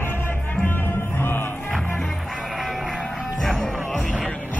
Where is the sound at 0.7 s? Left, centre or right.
Left.